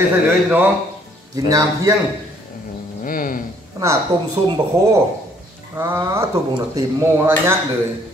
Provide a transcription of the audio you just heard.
ใส่เลยพี่น้อง กินยามเที่ยง ขนาดต้มส้มปลาค่อ ตัวบุงน่ะเต็มหม้อระยะเลย